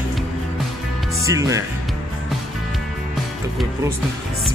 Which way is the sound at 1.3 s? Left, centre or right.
Centre.